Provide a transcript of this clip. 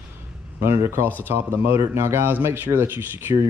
Run it across the top of the motor. Now guys, make sure that you secure